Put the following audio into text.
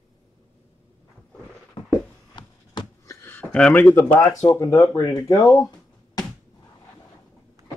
All right, I'm going to get the box opened up, ready to go.